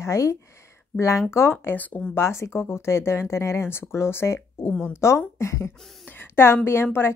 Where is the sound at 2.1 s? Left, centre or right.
Left.